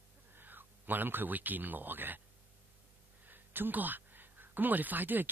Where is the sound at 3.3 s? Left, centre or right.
Right.